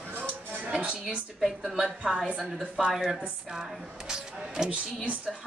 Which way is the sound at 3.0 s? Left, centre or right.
Centre.